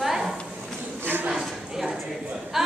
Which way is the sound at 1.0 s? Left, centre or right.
Right.